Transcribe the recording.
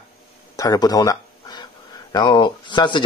它是不通的。然后349。